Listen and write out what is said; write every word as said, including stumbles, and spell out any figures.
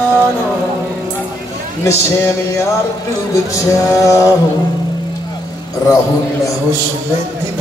नशे में यार डूब जाओ, राहुल मैं होश में।